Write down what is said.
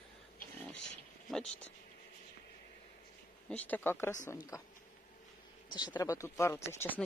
Ось, бачите? Ось така красунька. Це ще треба тут пару цих часничків.